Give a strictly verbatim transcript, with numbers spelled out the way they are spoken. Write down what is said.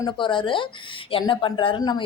பண்ண போகிறாரு, என்ன பண்ணுறாருன்னு நம்ம.